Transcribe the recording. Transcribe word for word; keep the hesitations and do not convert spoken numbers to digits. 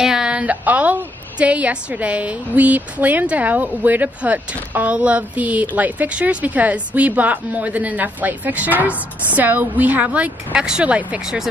And all day yesterday, we planned out where to put all of the light fixtures because we bought more than enough light fixtures. So we have like extra light fixtures.